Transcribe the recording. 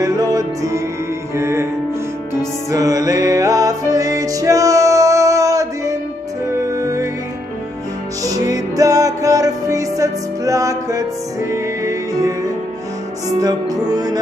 Melodie, tu să le afli cea dintâi. Și dacă ar fi să-ți placă ție, stăpână.